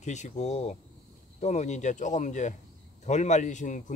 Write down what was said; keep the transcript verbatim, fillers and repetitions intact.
계시고, 또는 이제 조금 이제 덜 말리신 분.